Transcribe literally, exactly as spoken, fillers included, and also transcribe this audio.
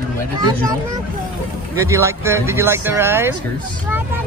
Did you like the Did you like the ride?